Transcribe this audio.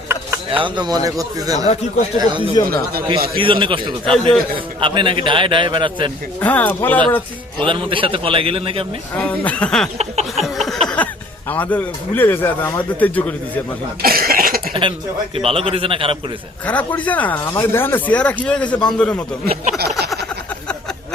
এখন তো মনে করতেছে না। আমরা কি কষ্ট করতেছি আমরা? কি জন্য কষ্ট করছে? আপনি নাকি ঢায় ঢায় বেড়াচ্ছেন? হ্যাঁ, পলা বেড়াচ্ছি। প্রধানমন্ত্রীর সাথে পলাই গেলেন নাকি আপনি? আমাদের ভুলে গেছে, আমাদের তেজ্য করে দিয়েছে আপনার। কি ভালো করেছে না খারাপ করেছে? খারাপ করেছে না, আমাদের দেখেন না চেহারা কি হয়ে গেছে বান্দরের মতন।